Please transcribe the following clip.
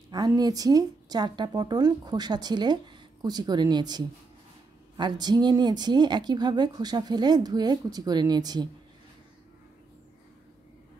আর নিয়েছি 4টা পটল খোসা ছিলে কুচি করে নিয়েছি। আর ঝিঙে নিয়েছি একইভাবে খোসা ফেলে ধুয়ে কুচি করে নিয়েছি।